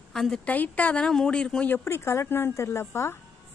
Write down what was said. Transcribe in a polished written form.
அந்த டைட்டாக தானே மூடி இருக்கும், எப்படி கலட்டினான்னு தெரிலப்பா.